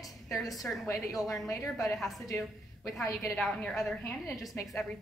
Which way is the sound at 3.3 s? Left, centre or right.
Centre.